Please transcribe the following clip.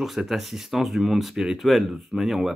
Cette assistance du monde spirituel. De toute manière, on va